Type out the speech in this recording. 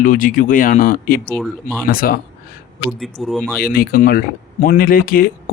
ആലോചിക്കുകയാണ് ഇപ്പോൾ മാനസ. ബുദ്ധിപൂർവമായ നീക്കങ്ങൾ മുന്നിലേക്ക്.